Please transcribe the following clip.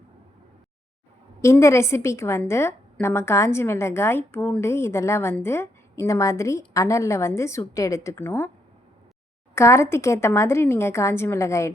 இந்த ரெசிபிக்கு வந்து நம்ம காஞ்ச மிளகாய், பூண்டு இதெல்லாம் வந்து இந்த மாதிரி அனலில் வந்து சுட்டு எடுத்துக்கணும். காரத்துக்கு ஏற்ற மாதிரி நீங்கள் காஞ்ச மிளகாய்.